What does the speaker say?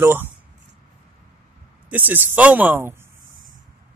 This is FOMO.